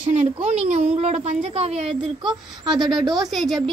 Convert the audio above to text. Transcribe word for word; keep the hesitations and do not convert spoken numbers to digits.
இருக்கும். நீங்கள் உங்களோட பஞ்சகாவியம் எது இருக்கோ அதோட டோசேஜ் எப்படி.